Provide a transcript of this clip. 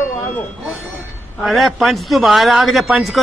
अरे पंच तू बाहर आ गया, पंच को।